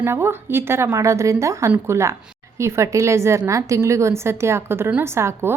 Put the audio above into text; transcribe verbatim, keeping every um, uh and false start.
ನಾವು ಈ ಥರ ಮಾಡೋದ್ರಿಂದ ಅನುಕೂಲ. ಈ ಫರ್ಟಿಲೈಸರ್ನ ತಿಂಗ್ಳಿಗೆ ಒಂದು ಸತಿ ಹಾಕಿದ್ರೂ ಸಾಕು.